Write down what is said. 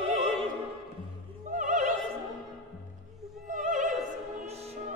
(no speech)